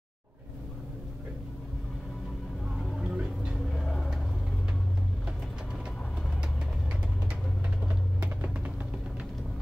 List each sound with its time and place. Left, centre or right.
3.0 s music: centre
3.7 s a sound: centre
7.9 s music: right